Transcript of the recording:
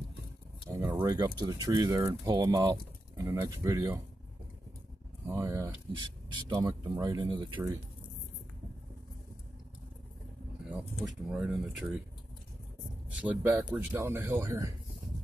I'm going to rig up to the tree there and pull him out in the next video. Oh yeah, he stomached him right into the tree. Yep, pushed him right in the tree. Slid backwards down the hill here.